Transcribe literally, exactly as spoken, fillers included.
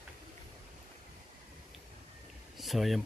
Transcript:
So ayan.